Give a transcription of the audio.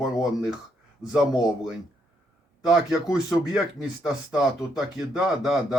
Оборонних замовлень. Так, якусь суб'єктність та стату, так і да.